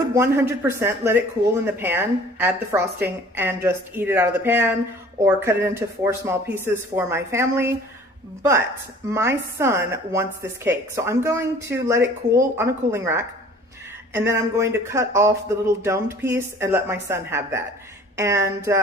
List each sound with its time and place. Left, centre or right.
0.1 s speech: centre